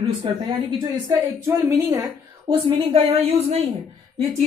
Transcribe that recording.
करता है, यानी कि जो इसका एक्चुअल मीनिंग है उस मीनिंग का यहाँ यूज नहीं है। ये चीज।